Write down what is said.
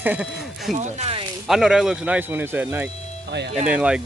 The whole nine. I know that looks nice when it's at night. Oh yeah. And then like.